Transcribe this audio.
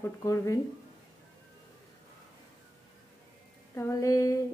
Support করবেন। তাহলে।